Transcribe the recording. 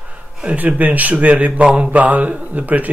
It had been severely bombed by the British.